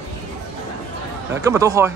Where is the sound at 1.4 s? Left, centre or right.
Centre.